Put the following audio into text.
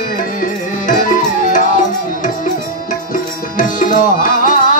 Krishna.